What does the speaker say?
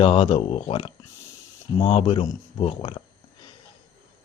ஊர்வலம், மாபெரும் ஊர்வலம்.